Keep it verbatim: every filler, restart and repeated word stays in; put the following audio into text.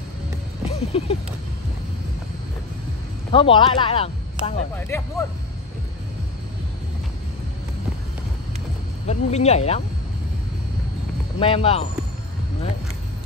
Thôi bỏ lại lại nào. Sang rồi. Phải đẹp luôn. Vẫn bị nhảy lắm. Mềm vào. Đấy.